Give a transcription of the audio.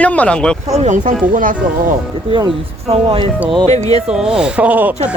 1년 만에 한 거야? 처음 영상 보고 나서 대두 형 24화에서 위에서 첫.